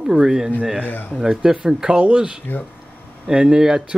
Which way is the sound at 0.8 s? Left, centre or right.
Left.